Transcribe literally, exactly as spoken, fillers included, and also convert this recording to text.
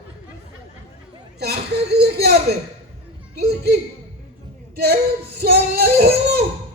টাকা দিয়ে কি হবে? তুই কি টেনশন হলো?